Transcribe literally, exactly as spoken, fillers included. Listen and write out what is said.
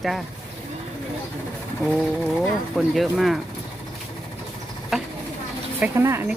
จ้า โอ้ คนเยอะมาก ไป ไปข้างหน้าอันนี้.